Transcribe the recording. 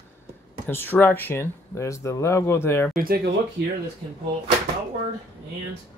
construction. There's the logo there. If we take a look here, this can pull outward and